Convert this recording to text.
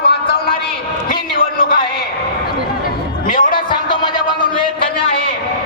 वाचवणारी ही निवडणूक आहे. मी एवढं सांगतो माझ्या बांधून, वेळ कमी आहे.